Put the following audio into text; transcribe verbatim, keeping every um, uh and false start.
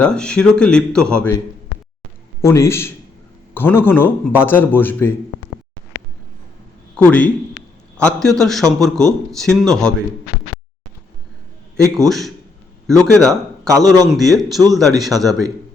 শিরকে লিপ্ত হবে। উনিশ, ঘন ঘন বাজার বসবে। কুড়ি, আত্মীয়তার সম্পর্ক ছিন্ন হবে। একুশ, লোকেরা কালো রং দিয়ে চুল দাড়ি সাজাবে।